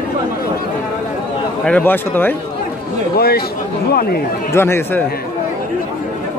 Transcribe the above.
এটার বয়স কত ভাই? বয়স জোয়ান হয়ে গেছে।